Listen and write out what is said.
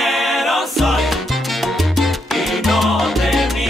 Soy y no te